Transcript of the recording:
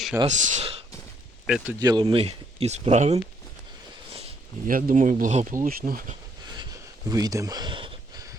Сейчас это дело мы исправим. Я думаю, благополучно выйдем.